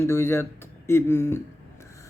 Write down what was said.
দুই।